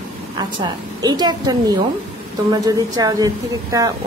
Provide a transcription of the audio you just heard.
আচ্ছা, এইটা একটা নিয়ম। তোমরা যদি চাও যে এর থেকে একটা